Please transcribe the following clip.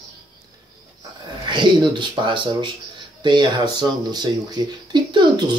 Reino dos Pássaros, tem a ração não sei o quê. Tem tantos.